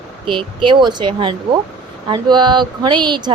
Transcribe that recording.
કે કેવો છે હાંડવો. હાંડવા ઘણી.